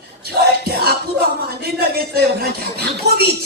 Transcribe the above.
절대 앞으로 하면 안 된다겠어요. 그러니까 방법이.